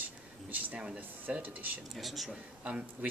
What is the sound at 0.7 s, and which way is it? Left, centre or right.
Speech, centre.